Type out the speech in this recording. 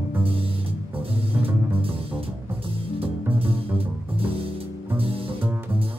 (no speech)